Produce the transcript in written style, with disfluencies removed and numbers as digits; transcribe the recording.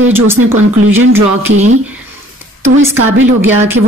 जो उसने conclusion draw की, तो वो इस काबिल हो गया कि वो।